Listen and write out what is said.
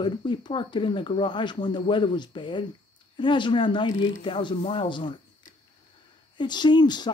We parked it in the garage when the weather was bad. It has around 98,000 miles on it. It seems